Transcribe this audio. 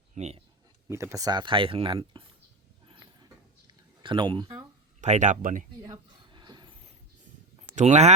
นี่ มีแต่ภาษาไทยทั้งนั้น ขนม เอ้า ไฟดับบ่นี่ ไฟดับ ถุงละ